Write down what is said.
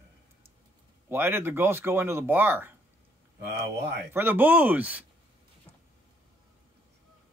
Why did the ghost go into the bar? Why? For the booze.